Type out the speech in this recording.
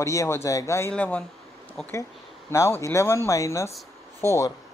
और ये हो जाएगा 11। Okay, now 11 minus 4।